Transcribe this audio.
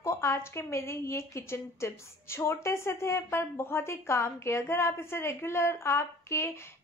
को आज के मेरे ये किचन टिप्स छोटे से थे पर बहुत ही काम के। अगर आप इसे रेगुलर आपके